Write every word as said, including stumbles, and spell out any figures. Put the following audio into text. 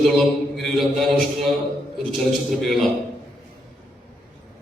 ഇങ്ങനെ ഒരു അന്താരാഷ്ട്ര ഒരു ചലച്ചിത്രമേള.